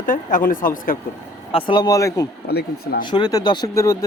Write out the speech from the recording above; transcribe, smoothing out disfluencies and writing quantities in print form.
এখনই সাবস্ক্রাইব করুন। আসসালামু আলাইকুম। ওয়ালাইকুম সালাম। শুরুতে দর্শকদের উদ্দেশ্যে।